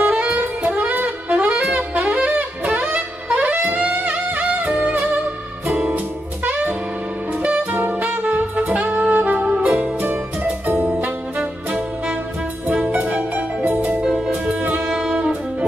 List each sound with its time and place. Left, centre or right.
0.0 s saxophone: right
2.0 s wind instrument: right
2.8 s music: centre
3.5 s saxophone: right
3.8 s music: right
7.4 s saxophone: right
10.0 s music: right
12.6 s music: right
14.9 s saxophone: centre